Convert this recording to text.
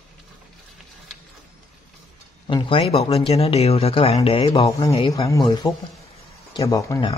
Mình khuấy bột lên cho nó đều rồi các bạn để bột nó nghỉ khoảng 10 phút cho bột nó nở.